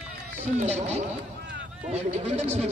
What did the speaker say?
Sundar ball, ବଲଟି golden.